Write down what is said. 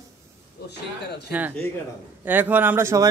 হ্যাঁ, এখন আমরা সবাই।